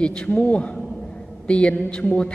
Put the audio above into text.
ឈ្មោះទានឈ្មោះ។